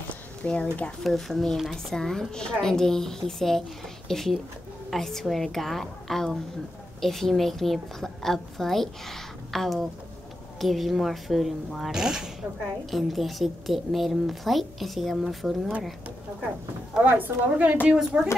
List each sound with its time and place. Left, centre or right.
0.4 s speech: centre
1.0 s a woman's voice: centre
17.0 s a woman's voice: right
17.8 s a woman's voice: centre